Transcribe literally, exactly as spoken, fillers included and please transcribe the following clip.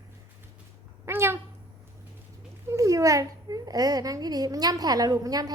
นั่งยัง ดีว่ะเออ นั่งดีๆมันย่อมแพ้แล้วลูกมันย่อมแพ้